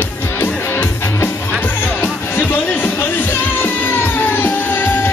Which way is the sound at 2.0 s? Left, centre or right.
Left.